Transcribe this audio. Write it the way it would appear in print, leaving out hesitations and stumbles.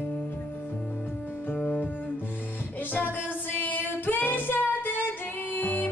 I could see you twist.